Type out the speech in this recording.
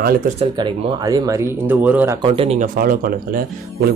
4 crystal கிடைக்குமோ அதே மாதிரி இந்த ஒரு ஒரு அக்கௌண்ட்டையும் நீங்கள் ஃபாலோ பண்ண சொல்ல உங்களுக்கு.